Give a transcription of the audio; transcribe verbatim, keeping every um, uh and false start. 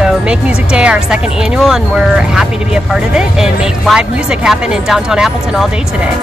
So Make Music Day, our second annual, and we're happy to be a part of it and make live music happen in downtown Appleton all day today.